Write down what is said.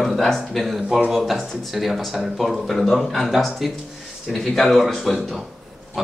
Dust viene de polvo, dusted sería pasar el polvo, pero done and dusted significa algo resuelto.